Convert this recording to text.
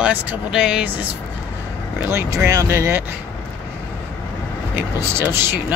Last couple days has really drowned it. People still shooting.